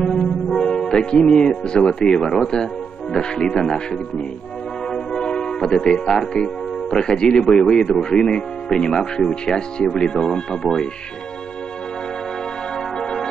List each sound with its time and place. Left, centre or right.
0.0 s music: centre
1.1 s speech: left
12.7 s music: centre